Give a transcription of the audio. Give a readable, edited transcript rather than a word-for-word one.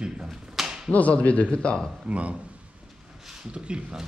Kilka. No za dwie dychy tak. No. No to kilka.